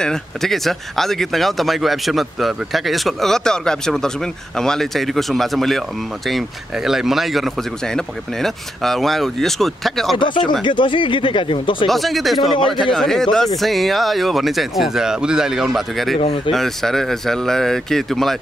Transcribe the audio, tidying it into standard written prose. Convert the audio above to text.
होइन, ठिकै छ। आज गीत नगाउँ, तपाईँको एपिसोडमा ठ्याक्कै यसको लगत्तै अर्को एपिसोडमा दर्शक पनि उहाँले चाहिँ रिक्वेस्ट गर्नुभएको छ। मैले चाहिँ यसलाई मनाइ गर्न खोजेको चाहिँ होइन, पक्कै पनि होइन। उहाँ यसको ठ्याक्कै अर्को एपिसोडमा दसैँको गीतै गाइदिउँ। दसैँ गीत यस्तो मलाई ठ्याक्कै हे दसैँ आयो भन्ने चाहिँ उदय दाइले गाउनु भएको थियो के अरे, सर के त्यो मलाई।